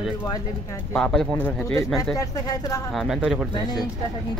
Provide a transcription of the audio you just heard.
वाले भी खींचे। पापा के फोन से खींचे मैंने तो। से खींच रहा। हाँ, मैंने तो फोटो खींचे। इंस्टा से।